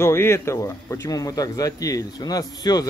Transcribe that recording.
До этого, почему мы так затеялись, у нас все